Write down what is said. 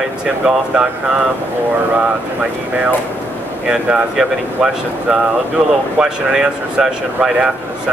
timgolf.com, or through my email. And if you have any questions, I'll do a little question and answer session right after the